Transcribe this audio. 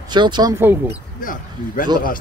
Zeldzame vogel. Ja, die.